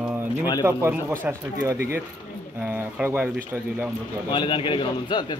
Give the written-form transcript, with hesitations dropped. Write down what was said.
निमित्त प्रमुख प्रशासकीय अधिकृत खडकबहादुर विष्टज्यूलाई अनुरोध गर्दछु। उहाँले जानकारी गराउनुहुन्छ।